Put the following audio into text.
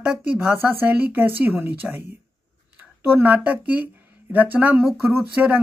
नाटक की भाषा शैली कैसी होनी चाहिए? तो नाटक की रचना मुख्य रूप से।